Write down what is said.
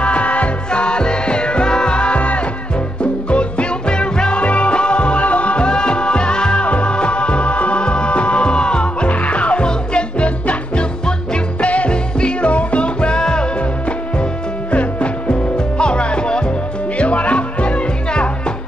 Sally, ride. 'Cause you've been running all over town. But I will get the doctor, put your flat feet on the ground. All right, boy. Hear what I say now.